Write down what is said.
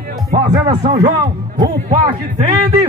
Fazenda São João, o parque tem de